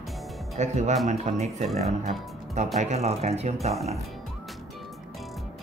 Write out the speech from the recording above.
ก็คือว่ามัน connect เสร็จแล้วนะครับ ต่อไปก็รอการเชื่อมต่อนะ